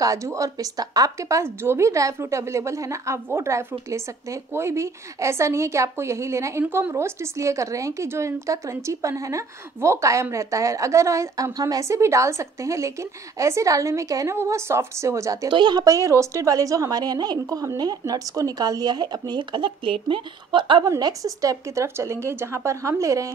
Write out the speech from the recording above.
काजू और पिस्ता। आपके पास जो भी dry fruit available है ना, आप वो ड्राई फ्रूट ले सकते हैं। कोई भी ऐसा नहीं है कि आपको यही लेना है। इनको हम रोस्ट इसलिए कर रहे हैं कि जो इनका क्रंचीपन है ना वो कायम रहता है। अगर हम ऐसे भी डाल सकते हैं, लेकिन ऐसे डालने में क्या है ना, वो बहुत सॉफ्ट से हो जाते हैं। तो यहाँ पर ये रोस्टेड वाले जो हमारे हैं ना, इनको हमने नट्स को निकाल लिया है अपनी एक अलग प्लेट में। और अब हम नेक्स्ट स्टेप की तरफ चलेंगे, जहाँ पर हम ले रहे